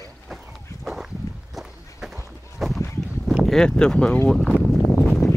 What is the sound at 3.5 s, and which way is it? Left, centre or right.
Speech, centre.